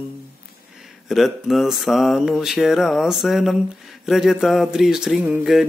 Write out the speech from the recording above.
రత్నసానుశరాసనం రజతాద్రిశృంగ.